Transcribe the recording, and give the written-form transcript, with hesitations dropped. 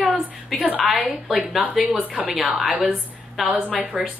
Because I, like, nothing was coming out. That was my first